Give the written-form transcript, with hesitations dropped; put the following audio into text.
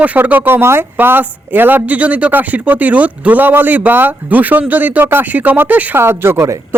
উপসর্গ কমায়। 5, অ্যালার্জিজনিত কাশির প্রতিরোধ, ধুলাবালি বা দূষণজনিত কাশি কমাতে সাহায্য করে। তো।